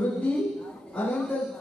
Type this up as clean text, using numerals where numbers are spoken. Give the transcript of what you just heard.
वृद्धी अनंत.